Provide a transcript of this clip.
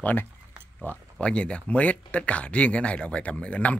Bác này. Đó, các bác nhìn thấy mới hết tất cả, riêng cái này là phải tầm 5.